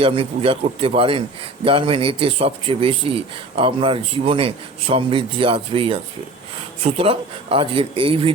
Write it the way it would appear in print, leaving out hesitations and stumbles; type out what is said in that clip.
আপনি পূজা করতে পারেন, জানবেন এতে সবচেয়ে বেশি আপনার জীবনে সমৃদ্ধি আসবেই আসবে। সুতরাং আজকের এই